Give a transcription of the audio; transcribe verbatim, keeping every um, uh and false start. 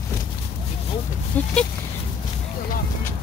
It's open.